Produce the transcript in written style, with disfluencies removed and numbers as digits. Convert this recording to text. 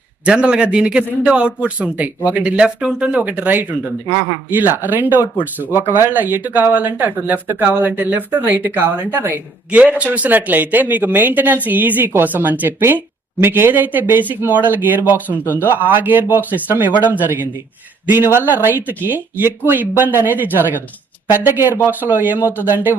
General గా దీనికి రెండు అవుట్పుట్స్ ఉంటాయి. ఒకటి లెఫ్ట్ ఉంటుంది, ఒకటి రైట్ ఉంటుంది. ఇలా రెండు అవుట్పుట్స్. ఒకవేళ ఎటు కావాలంటే అటు, లెఫ్ట్ కావాలంటే లెఫ్ట్, రైట్ కావాలంటే రైట్. గేర్ చూసినట్లయితే మీకు మెయింటెనెన్స్ ఈజీ కోసం అని చెప్పి మీకు ఏదైతే basic model gear box ఉంటుందో ఆ gear box system ఇవ్వడం జరిగింది. దీనివల్ల రైతుకి ఎక్కువ ఇబ్బంది అనేది జరగదు. పెద్ద గేర్ బాక్స్ లో ఏమవుతుందంటే